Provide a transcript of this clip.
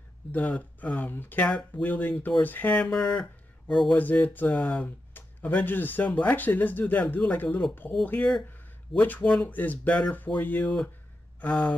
The Cap wielding Thor's hammer, or was it Avengers Assemble? Actually, let's do that. Do like a little poll here. Which one is better for you?